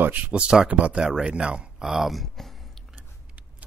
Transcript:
Coach, let's talk about that right now.